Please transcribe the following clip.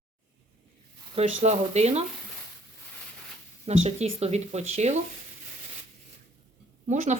Пройшла година, наше тісто відпочило. Можна.